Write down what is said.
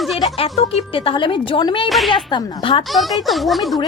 যে এরা এত কিপটে, তাহলে আমি জন্মে এই বাড়ি আসতাম না। ভাত তরকারি তবু আমি দূরে।